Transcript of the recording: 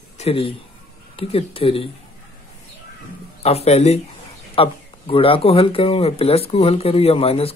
3, ठीक है, 3। अब पहले अब गुणा को हल करूं या प्लस को हल करूं या माइनस।